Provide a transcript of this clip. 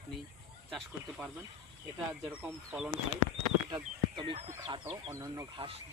আপনি চাষ করতে পারবেন। এটা যেরকম ফলন হয়, এটা তবে একটু খাটো অন্যান্য ঘাস।